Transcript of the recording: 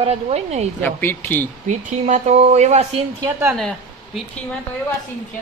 જ હોય ને ઈ તો. આ પીઠી. પીઠીમાં તો એવા સીન થયા હતા ને, પીઠીમાં તો એવા સીન થયા.